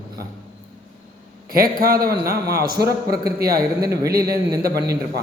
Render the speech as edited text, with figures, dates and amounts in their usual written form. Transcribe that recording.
கேட்காதவன்னா அசுர பிரகிருத்தியாக இருந்துன்னு வெளியிலேருந்து நிந்த பண்ணிட்டு இருப்பான்.